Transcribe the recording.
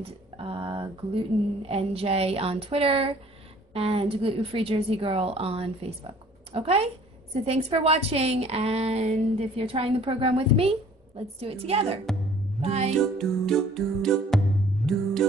Gluten NJ on Twitter, and Gluten Free Jersey Girl on Facebook. Okay? So thanks for watching, and if you're trying the program with me, let's do it together. Bye.